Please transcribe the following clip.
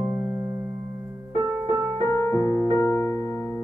(no speech)